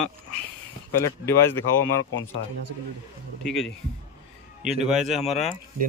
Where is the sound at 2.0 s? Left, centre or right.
Left.